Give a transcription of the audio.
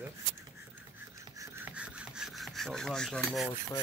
So it runs on lower pressure.